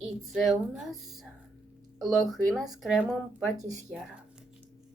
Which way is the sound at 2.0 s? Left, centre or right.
Centre.